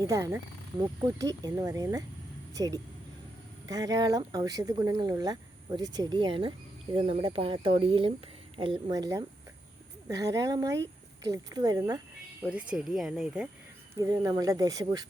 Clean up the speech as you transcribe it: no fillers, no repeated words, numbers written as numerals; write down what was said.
ഇതാണ് മുക്കുറ്റി എന്ന് പറയുന്ന ചെടി. ധാരാളം ഔഷധ ഗുണങ്ങളുള്ള ഒരു ചെടിയാണ് ഇത്. നമ്മുടെ തൊടിയിലും എല്ലാം ധാരാളമായി കിളുത്ത് വരുന്ന ഒരു ചെടിയാണ് ഇത്. ഇത് നമ്മളുടെ ദശപുഷ്പ.